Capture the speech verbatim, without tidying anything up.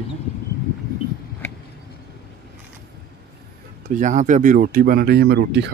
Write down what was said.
तो यहाँ पे अभी रोटी बन रही है, मैं रोटी खा।